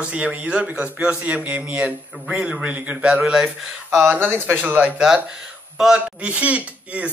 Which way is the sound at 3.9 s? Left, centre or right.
Right.